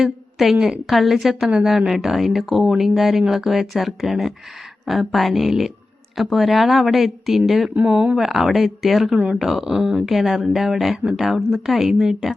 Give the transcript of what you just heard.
തെങ്ങ് കള്ള് ചെത്തണതാണ് കേട്ടോ. അതിന്റെ കോണിയും കാര്യങ്ങളൊക്കെ വെച്ചിറക്കുകയാണ് പനയിൽ. അപ്പോൾ ഒരാൾ അവിടെ എത്തി, എന്റെ മോൻ അവിടെ എത്തിയിറക്കണം കേട്ടോ, കിണറിന്റെ അവിടെ. എന്നിട്ട് അവിടുന്ന് കൈ നീട്ടുക.